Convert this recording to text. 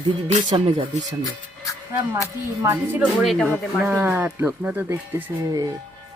দিদির সামনে যা, দিদির সামনে। হ্যাঁ, মাটি মাটি ছিল ভরে এটার মধ্যে মাটি। লোকনাথ, লোকনাথ তো দেখতেছে।